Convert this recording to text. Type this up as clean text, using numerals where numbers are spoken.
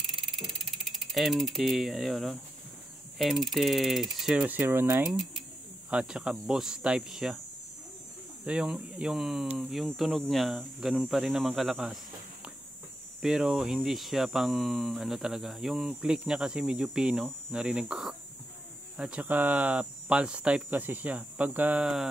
MT, ayun, no? MT-009 at saka Boss type siya. So yung tunog niya ganun pa rin naman kalakas. Pero hindi siya pang ano talaga. Yung click niya kasi medyo pino, narinig. At saka pulse type kasi siya. Pagka